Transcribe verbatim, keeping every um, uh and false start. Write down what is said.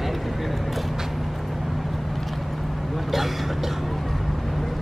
You want the light?